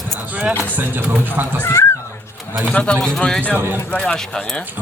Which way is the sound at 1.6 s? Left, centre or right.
Left.